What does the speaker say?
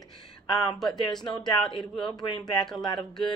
But there's no doubt it will bring back a lot of good.